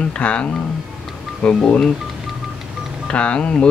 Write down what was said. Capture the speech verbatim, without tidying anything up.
Tháng mười bốn tháng.